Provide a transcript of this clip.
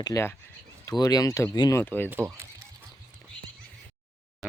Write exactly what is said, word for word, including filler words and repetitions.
એટલે આ ધોરી આમ તો ભીનો જ હોય તો.